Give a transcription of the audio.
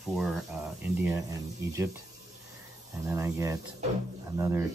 For India and Egypt. And then I get another